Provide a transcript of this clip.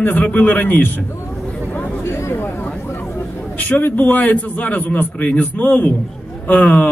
Не зробили раніше? Що відбувається зараз у нас в країні? Знову.